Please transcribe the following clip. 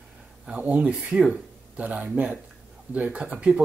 Only few that I met. The people.